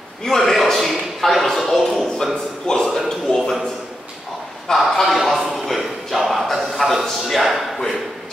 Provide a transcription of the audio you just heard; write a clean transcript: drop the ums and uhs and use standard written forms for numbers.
因为没有氢，它用的是 O2 分子或者是 N2O 分子，好，那它的氧化速度会比较慢，但是它的质量会比